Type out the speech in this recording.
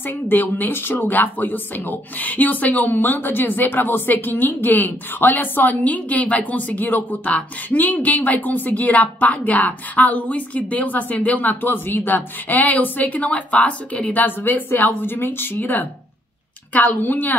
Acendeu neste lugar foi o Senhor. E o Senhor manda dizer para você que ninguém, olha só, ninguém vai conseguir ocultar, ninguém vai conseguir apagar a luz que Deus acendeu na tua vida. É, eu sei que não é fácil, querida, às vezes ser alvo de mentira, calúnia.